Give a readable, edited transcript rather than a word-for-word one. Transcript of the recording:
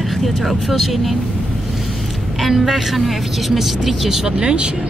Die had er ook veel zin in. En wij gaan nu eventjes met z'n drietjes wat lunchen.